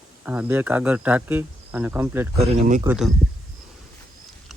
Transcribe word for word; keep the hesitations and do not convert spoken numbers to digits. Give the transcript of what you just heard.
હા, બે કાગળ ઢાંકી અને કમ્પ્લીટ કરીને મૂક્યું હતું.